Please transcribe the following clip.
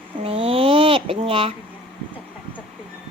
นี่เป็นไง